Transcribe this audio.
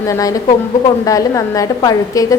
അതിന്റെ കൊമ്പ് കൊണ്ടാൽ നന്നായിട്ട് പഴുക്കുകയൊക്കെ.